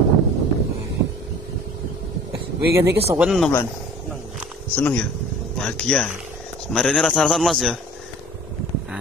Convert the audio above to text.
Kuwi kene iki seneng, Lan. Seneng ya? Bahagia. Semarine rasa-rasan los ya.